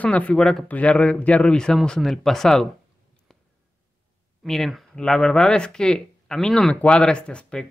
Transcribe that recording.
Es una figura que pues ya revisamos en el pasado. Miren, la verdad es que a mí no me cuadra este aspecto.